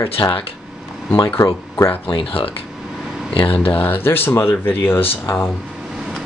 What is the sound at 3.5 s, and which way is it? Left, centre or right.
Speech, left.